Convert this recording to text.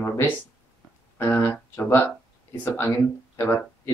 Base, coba isap angin lewat.